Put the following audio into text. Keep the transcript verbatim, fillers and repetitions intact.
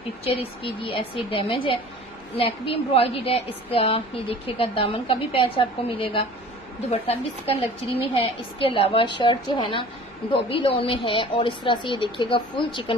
Picture इसकी जी ऐसे damage है, नेक भी एम्ब्रॉयडर्ड है इसका। ये देखिएगा दामन का भी पैच आपको मिलेगा, दुपट्टा भी इसका लग्जरी में है। इसके अलावा शर्ट जो है ना डोबी लोन में है और इस तरह से ये देखिएगा फुल चिकन।